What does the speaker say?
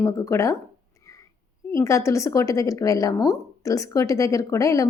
ముగ్గు కూడా. ఇంకా తులసికోట దగ్గరికి వెళ్ళాము. తులసికోట దగ్గర కూడా ఇలా.